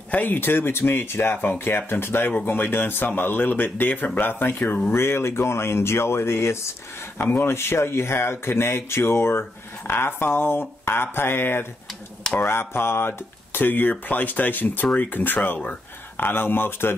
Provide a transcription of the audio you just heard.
Hey YouTube, it's me, it's your iPhone Captain. Today we're going to be doing something a little bit different, but I think you're really going to enjoy this. I'm going to show you how to connect your iPhone, iPad, or iPod to your PlayStation 3 controller. I know most of